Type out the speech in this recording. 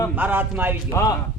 મારા હાથમાં આવી ગયો. હા.